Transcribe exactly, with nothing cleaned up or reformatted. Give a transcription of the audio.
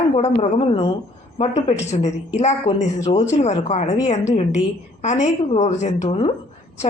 కూడా మృగములను మట్టు పెట్టుచుండేది. ఇలా కొన్ని రోజుల వరకు అడవి అందు ఉండి అనేక క్రూర జంతువులను.